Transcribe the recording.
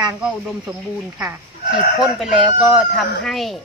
างก็อุดมสมบูรณ์ค่ะ ฉีดพ่นไปแล้วก็ทำให้